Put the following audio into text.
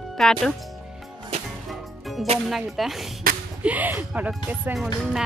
Kato. Bomna gíta. Odokké sé ngoluk.